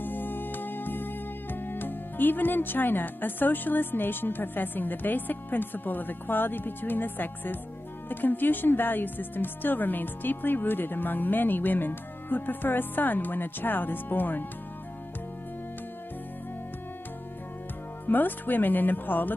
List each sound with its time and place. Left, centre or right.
0.0 s music: left
8.1 s speech: left
18.0 s speech: left